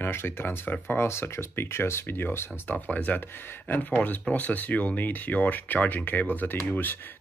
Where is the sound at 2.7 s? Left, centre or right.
Left.